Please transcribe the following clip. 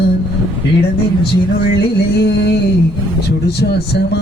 ഇടനെഞ്ചിനുള്ളിലെ ചുടുശ്വാസമാ.